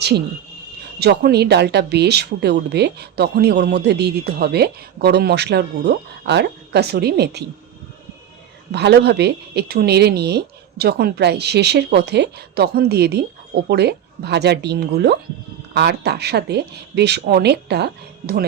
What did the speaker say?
চিনি। যখনই ডালটা বেশ ফুটে উঠবে তখনই ওর মধ্যে দিয়ে দিতে হবে গরম মশলার গুঁড়ো আর কাসুরি মেথি। ভালোভাবে একটু নেড়ে নিয়ে যখন প্রায় শেষের পথে তখন দিয়ে দিন ওপরে ভাজা ডিমগুলো আর তার সাথে বেশ অনেকটা ধনে।